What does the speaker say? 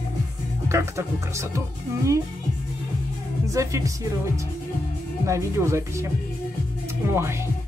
Как такую красоту не зафиксировать на видеозаписи? Ой.